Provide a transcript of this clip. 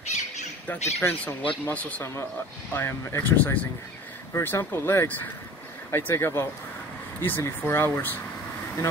That depends on what muscles I am exercising. For example, legs, I take about easily 4 hours.